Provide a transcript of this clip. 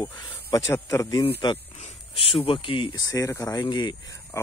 75 दिन तक सुबह की सैर कराएंगे।